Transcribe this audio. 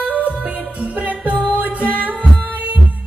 ปิดประตูใจ